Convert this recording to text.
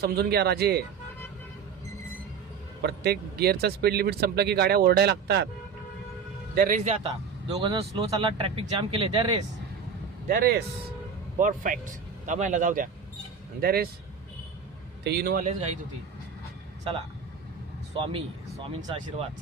समजून घ्या राजे. प्रत्येक गिअरचं स्पीड लिमिट संपलं की गाड्या ओरडायला लागतात. द्या रेस द्या आता. दोघं जण स्लो चालला, ट्रॅफिक जाम केले. द्या रेस, द्या रेस. परफेक्ट. थांबायला जाऊ द्या. द्या रेस. ते इनोवालेच घाईत होती. चला, स्वामींचा आशीर्वाद.